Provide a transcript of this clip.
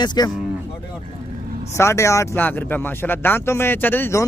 इसके 8.5 लाख रुपया माशाल्लाह। दांतों में चले।